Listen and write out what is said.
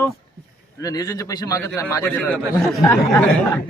तुझ्या नियोजनचे पैसे मागत नाही, माझे देणार.